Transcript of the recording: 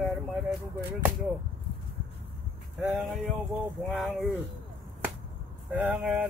Mara rugo. Nga yo go pungang. Nga.